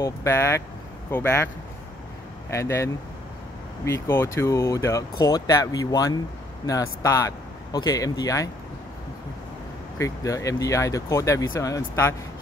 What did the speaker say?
Go back, and then we go to the code that we want to start. Okay, MDI. Click the MDI, the code that we want to start.